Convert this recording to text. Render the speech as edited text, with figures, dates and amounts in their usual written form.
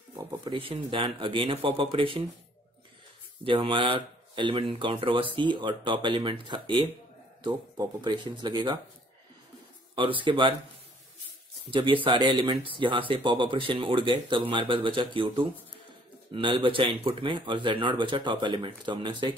Pop operation, then again a pop operation. जब हमारा element encounter हुआ C और टॉप एलिमेंट था A, तो पॉप ऑपरेशन लगेगा। और उसके बाद जब ये सारे एलिमेंट्स यहाँ से पॉप ऑपरेशन में उड़ गए, तब हमारे पास बचा Q2, नल बचा इनपुट में और Z0 बचा टॉप एलिमेंट। तो हमने उसे